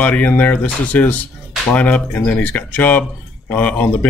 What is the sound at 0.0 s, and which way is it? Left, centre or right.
Speech, left.